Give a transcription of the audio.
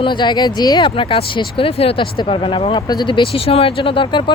কোনো জায়গায় যেয়ে আপনার কাজ শেষ করে ফেরত আসতে পারবেন। এবং আপনার যদি বেশি সময়ের জন্য দরকার পড়ে।